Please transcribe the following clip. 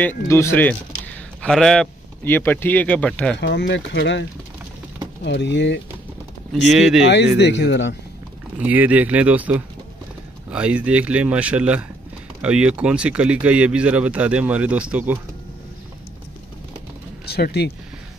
दूसरे हरा ये पट्टी है क्या पट्टा है? सामने खड़ा है और ये देख आइज देखें जरा, ये देख लें दोस्तों, आइज देख लें माशाल्लाह। और ये कौन सी कली का ये भी ज़रा बता दें हमारे दोस्तों को। छठी।